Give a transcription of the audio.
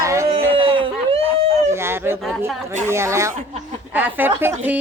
ยายเริ่มระเงียแล้ว เสร็จพิธี